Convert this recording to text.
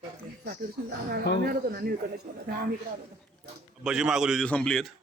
आम्ही आलो होतो ना निळकंठेश्वरला, तेव्हा आम्ही इकडे आलो होतो. भजी मागवली होती, संपली आहेत.